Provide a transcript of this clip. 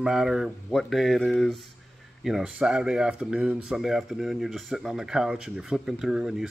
Matter what day it is, you know, Saturday afternoon, Sunday afternoon, you're just sitting on the couch and you're flipping through and you